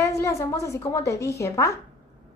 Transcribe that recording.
Le hacemos así como te dije, ¿va?